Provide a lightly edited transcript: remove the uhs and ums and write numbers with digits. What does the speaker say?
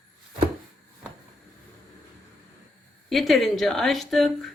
Yeterince açtık.